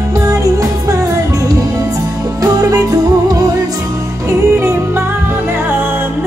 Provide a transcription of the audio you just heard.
Mă alinți, mă alinți cu vorbe dulci, inima mea.